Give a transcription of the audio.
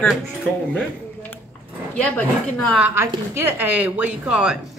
She's calling me. Yeah, but you can, I can get a, what do you call it?